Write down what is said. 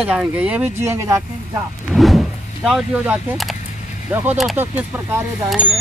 जाएंगे, ये भी जिएंगे जाके, जाओ जियो जाके। देखो दोस्तों किस प्रकार ये जाएंगे।